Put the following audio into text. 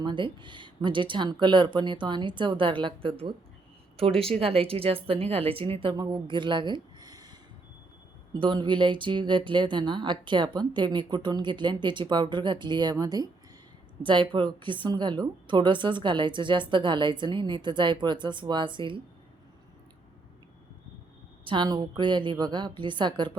मध्ये, म्हणजे छान कलर पण येतो आणि चवदार लागतं दूध. थोडीशी घालायची, जास्त नाही घालायची, नाही तर मग उगीर लागेल. 2 विलायची घेतल्या होत्या ना अख्खे आपण, ते मी कुटून घेतले आणि त्याची पावडर घातली यामध्ये. जायफळ खिसून घालू, थोडंसंच घालायचं, जास्त घालायचं नाही, नाही तर जायफळाचा वास येईल. छान उकळी आली बघा आपली साखर.